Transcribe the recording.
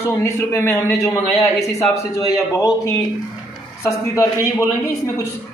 519 रुपये में हमने जो मंगाया, इस हिसाब से जो है यह बहुत ही सस्ती दर पे ही बोलेंगे, इसमें कुछ।